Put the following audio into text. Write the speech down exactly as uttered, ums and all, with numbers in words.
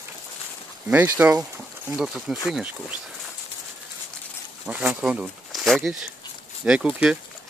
Meestal omdat het mijn vingers kost. Maar we gaan het gewoon doen. Kijk eens. Jij koekje.